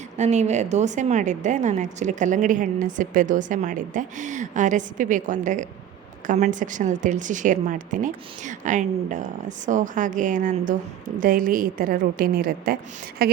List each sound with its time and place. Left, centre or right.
0.2 s a woman's voice: right